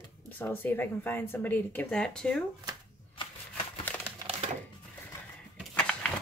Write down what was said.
So I'll see if I can find somebody to give that to.